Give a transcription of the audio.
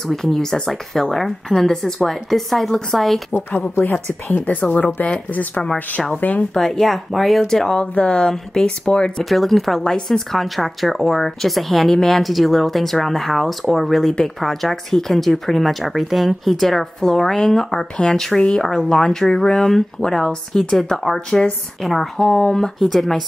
We can use as like filler. And then this is what this side looks like. We'll probably have to paint this a little bit. This is from our shelving. But yeah, Mario did all of the baseboards. If you're looking for a licensed contractor or just a handyman to do little things around the house or really big projects, he can do pretty much everything. He did our flooring, our pantry, our laundry room. What else? He did the arches in our home. He did my